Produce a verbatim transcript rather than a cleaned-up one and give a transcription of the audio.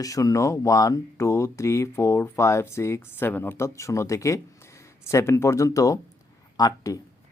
শূন্য, one two three four five six seven, অর্থাৎ শূন্য থেকে সেভেন পর্যন্ত আটটি।